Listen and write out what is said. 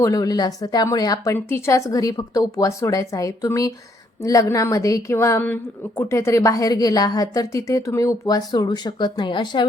बोलवलेलं असतं, त्यामुळे आपण तिच्याच घरी फक्त उपवास सोडायचा आहे. तुम्ही लग्नामध्ये किंवा कुठेतरी बाहेर गेला आहात तर तिथे तुम्ही उपवास सोडू शकत नाही. अशा.